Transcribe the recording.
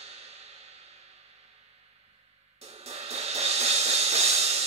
(no speech)